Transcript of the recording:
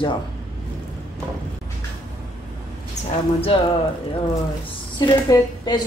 자, 먼저 씨를 빼.